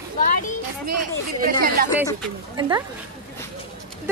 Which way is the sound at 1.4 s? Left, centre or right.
Right.